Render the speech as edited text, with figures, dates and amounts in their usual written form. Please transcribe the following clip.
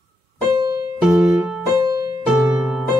(no speech)